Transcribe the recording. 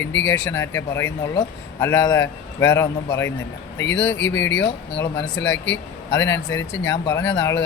ഇൻഡിക്കേഷനായിട്ടേ പറയുന്നുള്ളൂ, അല്ലാതെ വേറെ ഒന്നും പറയുന്നില്ല. ഈ വീഡിയോ നിങ്ങൾ മനസ്സിലാക്കി അതിനനുസരിച്ച് ഞാൻ പറഞ്ഞ നാൾ.